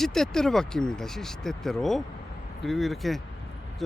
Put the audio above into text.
시때때로 바뀝니다. 시시때때로. 그리고 이렇게.